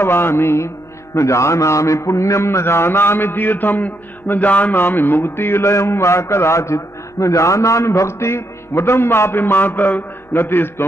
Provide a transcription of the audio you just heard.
भवानी। न जानामि पुण्यं न जानामि तीर्थं न जानामि मुक्तिलयं वा कदाचित् न जानामि भक्ति व्रतं वापि मातर गतिस्त्वं।